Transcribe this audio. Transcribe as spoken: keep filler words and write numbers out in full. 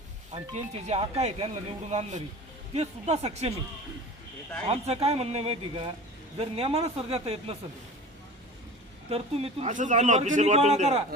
आणि त्यांचे जे आका आहे त्यांना निवडून आणणारी ते सुद्धा सक्षम आहे. आमचं काय म्हणणं आहे माहिती का, जर नियमानुसार देता येत नसेल तर तुम्ही तुमची असंच unofficial वर्गणी गोळा वाटून द्या. करा.